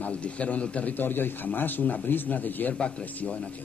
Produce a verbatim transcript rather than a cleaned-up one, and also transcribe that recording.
Maldijeron el territorio y jamás una brizna de hierba creció en aquel.